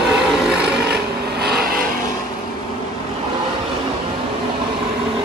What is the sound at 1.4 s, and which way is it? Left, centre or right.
Vehicle, right.